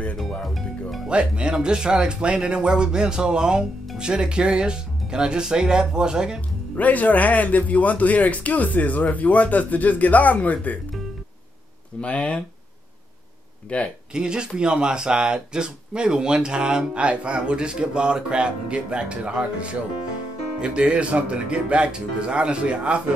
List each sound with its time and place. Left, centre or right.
0.2 s music: centre
1.0 s speech: right
6.8 s speech: left
12.0 s speech: left
13.7 s speech: left
14.1 s speech: centre